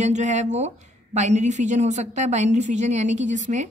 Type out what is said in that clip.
जो है वो बाइनरी फिजन हो सकता है। बाइनरी फिजन यानी कि जिसमें